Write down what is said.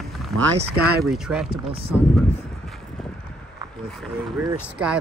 MySky retractable sunroof with a rear sky.